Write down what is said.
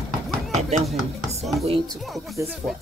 ɛda ho. So I'm going to cook this for.